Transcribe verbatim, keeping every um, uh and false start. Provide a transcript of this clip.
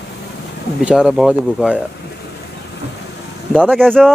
बेचारा बहुत ही भूखा है यार। दादा कैसे हो?